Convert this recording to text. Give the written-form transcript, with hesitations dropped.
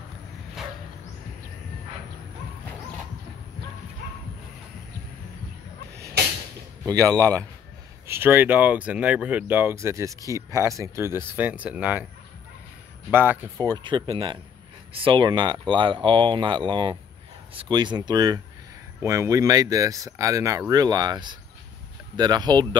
We got a lot of stray dogs and neighborhood dogs that just keep passing through this fence at night, back and forth, tripping that solar night light all night long, squeezing through. When we made this, I did not realize that a whole dog